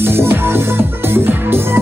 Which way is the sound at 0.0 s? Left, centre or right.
Right.